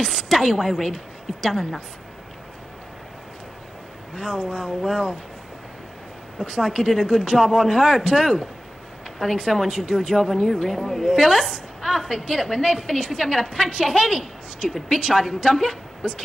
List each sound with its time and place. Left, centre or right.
0.3 s a woman's voice: centre
4.2 s a woman's voice: centre
6.6 s a woman's voice: centre
11.8 s a sound: centre
12.2 s a woman's voice: centre
15.2 s speech: centre